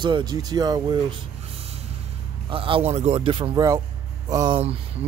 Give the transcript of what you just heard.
GTR wheels. I want to go a different route. I'm